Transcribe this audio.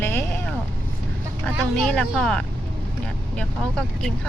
แล้ว เอาตรงนี้ละพ่อ เนี่ยเดี๋ยวเขาก็กินข้าว